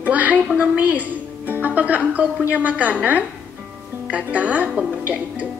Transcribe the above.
Wahai pengemis, apakah engkau punya makanan? Kata pemuda itu.